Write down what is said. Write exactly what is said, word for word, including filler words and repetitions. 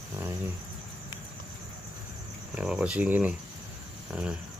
Nah, ini. Ya, posisi gini. Nah.